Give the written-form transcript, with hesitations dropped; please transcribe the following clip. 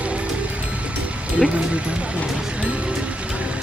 You remember them from last time?